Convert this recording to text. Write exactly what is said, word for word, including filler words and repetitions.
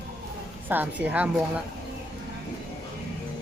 สามสี่ห้าโมงละ.